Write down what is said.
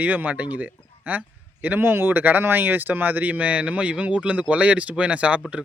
தெரியவே மாட்டேங்குது. ஆ, என்னமோ உங்ககிட்ட கடன் வாங்கி வச்சிட்ட மாதிரியுமே, என்னமோ இவங்க வீட்லேருந்து கொள்ளையடிச்சிட்டு போய் நான் சாப்பிட்டு.